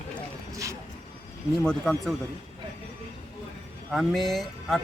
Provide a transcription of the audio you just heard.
मी मधुकांत चौधरी. आम्ही 8.